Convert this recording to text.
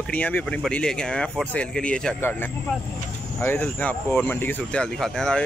बकरियाँ भी अपनी बड़ी लेके आए हैं फॉर सेल के लिए, चेक कर लें। आगे चलते हैं, आपको और मंडी की सूरत हाल दिखाते हैं। आगे।